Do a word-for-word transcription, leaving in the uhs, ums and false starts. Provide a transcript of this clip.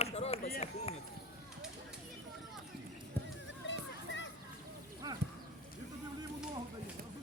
Хорош, Басяк, умница. Він тобі в ліву ногу дає.